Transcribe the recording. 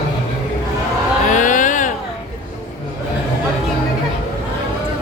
เออ